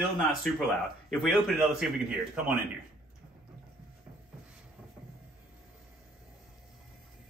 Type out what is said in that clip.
Still not super loud. If we open it up, let's see if we can hear it. Come on in here.